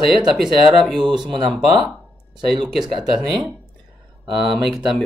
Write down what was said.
Saya, tapi saya harap you semua nampak. Saya lukis kat atas ni. Mari kita ambil.